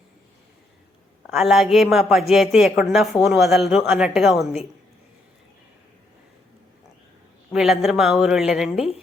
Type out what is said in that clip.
అలాగే మా పజ్జి అయితే ఎక్కడున్నా ఫోన్ వదలరు అన్నట్టుగా ఉంది. వీళ్ళందరూ మా ఊరు వాళ్ళేనండి.